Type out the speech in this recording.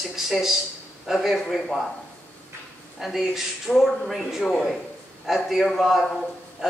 Success of everyone and the extraordinary joy at the arrival.